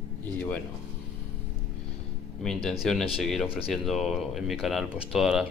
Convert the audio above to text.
Y bueno, mi intención es seguir ofreciendo en mi canal pues todas las